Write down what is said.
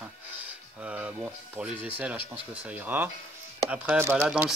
Bon, pour les essais, là, je pense que ça ira. Après, bah, là, dans le